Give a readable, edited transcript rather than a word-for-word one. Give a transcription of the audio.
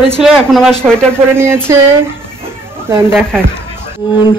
ছিল, এখন আবার সোয়েটার পরে নিয়েছে। দেখায়।